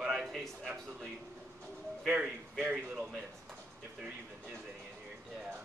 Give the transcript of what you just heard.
But I taste absolutely very, very little mint, if there even is any in here. Yeah.